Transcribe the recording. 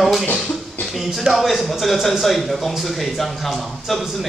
我问你，你知道为什么这个正射影的公式可以这样看吗？这不是每